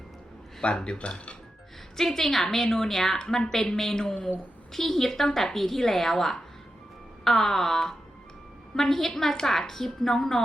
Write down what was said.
ปั่นดีกว่า จริงๆอ่ะเมนูเนี้ยมันเป็นเมนูที่ฮิตตั้งแต่ปีที่แล้วอ่ะ มันฮิตมาจากคลิปน้องๆ